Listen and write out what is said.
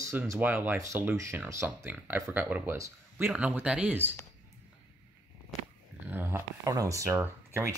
Wildlife Solution or something. I forgot what it was. We don't know what that is. I don't know, sir. Can we